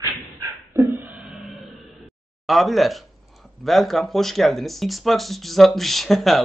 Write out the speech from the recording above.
Abiler, welcome, hoş geldiniz. Xbox 360.